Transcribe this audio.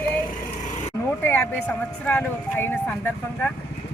150 సంవత్సరాలు అయిన సందర్భంగా.